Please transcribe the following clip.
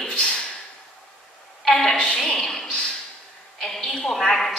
And ashamed in equal magnitude.